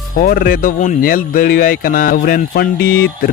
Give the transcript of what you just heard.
4 ᱨᱮᱫᱚ ᱵᱚᱱ ᱧᱮᱞ ᱫᱟᱲᱮᱣᱟᱭ ᱠᱟᱱᱟ ᱟᱵᱚᱨᱮᱱ ᱯᱚᱱᱰᱤᱛ।